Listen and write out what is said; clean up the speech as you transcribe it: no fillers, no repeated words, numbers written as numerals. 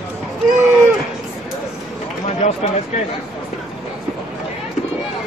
Come on, Justin, let's go.